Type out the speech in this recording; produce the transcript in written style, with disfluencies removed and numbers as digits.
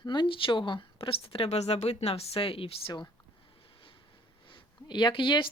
Ну нічого, просто треба забити на все і все. Як є,